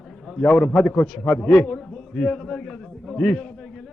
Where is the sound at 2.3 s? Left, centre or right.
Centre.